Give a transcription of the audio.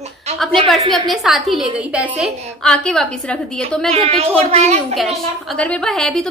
अपने पर्स में अपने साथ ही ले गई पैसे, आके वापस रख दिए। तो मैं घर पे छोड़ती नहीं हूँ कैश, अगर मेरे पास है भी तो।